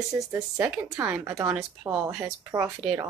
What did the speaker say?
This is the second time Adonis Paul has profited